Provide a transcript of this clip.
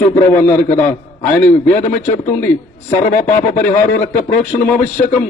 ప్రభు అన్నారు కదా, ఆయన వేదమే చెబుతుంది, సర్వ పాప పరిహారం రక్త ప్రోక్షణం ఆవశ్యకం.